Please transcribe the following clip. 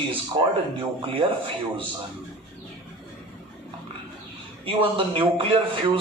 Is called nuclear fusion. ಈ ಒಂದು nuclear fusion.